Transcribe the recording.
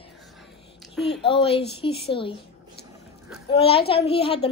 He's silly. Well, that time he had the